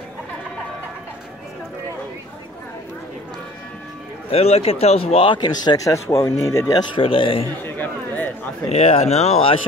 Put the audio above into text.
Hey, look at those walking sticks. That's what we needed yesterday. Yeah, I know. I should.